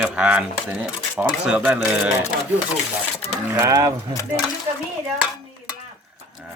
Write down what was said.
ผ่านทีนี้พร้อมเสิร์ฟได้เลย ครับ ดึงอยู่กับพี่เดี๋ยวมีลาบ